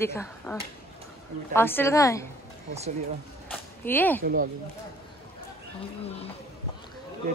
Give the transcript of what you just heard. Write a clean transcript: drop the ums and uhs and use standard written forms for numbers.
दिखा। हॉस्टल कहाँ है? हॉस्टल ये। चलो आगे।